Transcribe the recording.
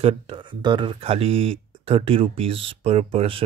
का दर खाली 30 रुपीज़ पर पर्सन।